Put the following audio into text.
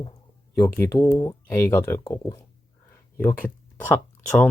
여기도 A가 될 거고, 이렇게 탁 점.